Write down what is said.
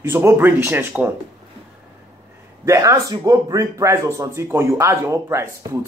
You suppose bring the change come. They ask you go bring price or something come, you add your own price put.